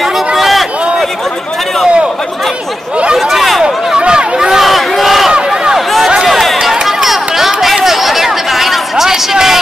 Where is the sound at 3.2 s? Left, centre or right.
Centre.